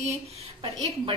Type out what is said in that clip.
पर एक बड़े।